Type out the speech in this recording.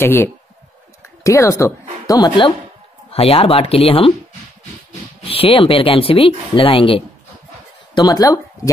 चाहिए। ठीक है दोस्तों, तो मतलब 1000 वाट के लिए हम 6 एम्पेयर का एमसीबी लगाएंगे। तो मतलब।